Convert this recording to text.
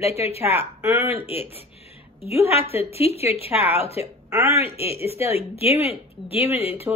Let your child earn it. You have to teach your child to earn it instead of giving it to